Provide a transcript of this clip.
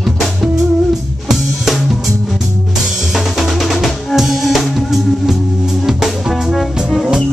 (no speech)